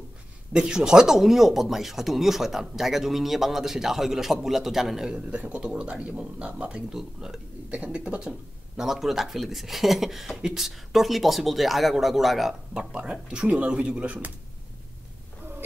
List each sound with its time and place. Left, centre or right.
0.5 s speech: centre
5.3 s speech: right
6.9 s speech: centre
7.7 s speech: centre
12.7 s speech: centre